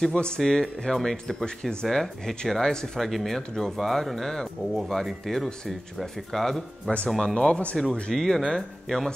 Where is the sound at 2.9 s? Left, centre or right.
Centre.